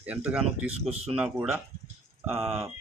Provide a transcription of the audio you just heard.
ఎంతగానో తీసుకొస్తున్నా కూడా.